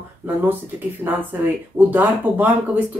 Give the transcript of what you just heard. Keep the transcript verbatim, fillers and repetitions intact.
наносить такий фінансовий удар по банковій структурі.